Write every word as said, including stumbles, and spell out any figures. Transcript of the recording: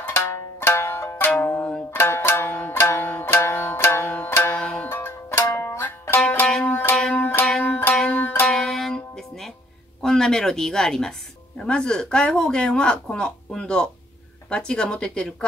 トントントントントントン。テンテンテンテンテンですね。こんなメロディーがあります。まず、開放弦はこの運動。バチが持ててるか。